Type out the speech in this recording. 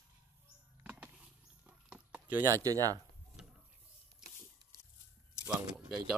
Chưa nha, chưa nha. Vâng, cái chỗ.